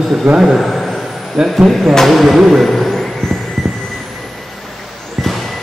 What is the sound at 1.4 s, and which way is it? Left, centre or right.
Speech, centre.